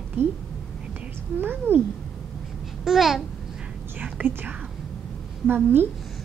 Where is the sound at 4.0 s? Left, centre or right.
Right.